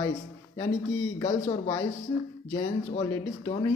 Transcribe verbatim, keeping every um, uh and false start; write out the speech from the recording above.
यानी कि गर्ल्स और बॉयज़, जेंट्स और लेडीज़ दोनों ही।